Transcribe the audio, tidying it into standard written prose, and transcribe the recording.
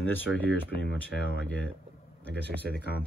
And this right here is pretty much how I get, I guess you could say, the content.